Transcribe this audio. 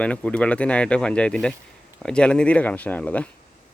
പിന്നെ കുടിവെള്ളത്തിനായിട്ട് പഞ്ചായത്തിന്റെ ജലനിധിയുടെ കണക്ഷനാണുള്ളത്.